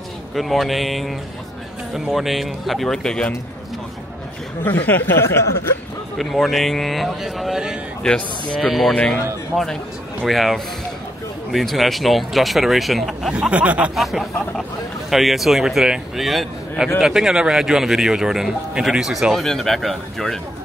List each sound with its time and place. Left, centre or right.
0.3 s speech: centre
4.6 s speech: left
5.1 s speech: left
6.1 s speech: centre
8.9 s a man's voice: centre
10.2 s speech: centre
13.3 s speech: centre
13.9 s speech: centre